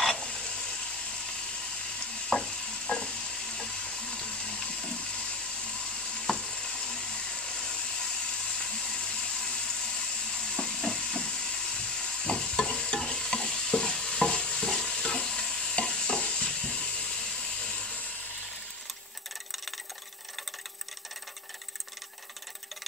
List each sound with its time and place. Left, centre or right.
0.0 s sizzle: centre
2.2 s stir: centre
3.0 s frying: left
6.1 s frying: centre
8.5 s water: centre
10.9 s a sound: centre
11.1 s stir: centre
17.6 s a sound: centre